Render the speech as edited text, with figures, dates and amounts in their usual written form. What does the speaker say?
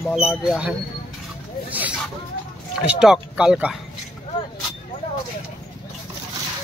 माल आ गया है स्टॉक कल का।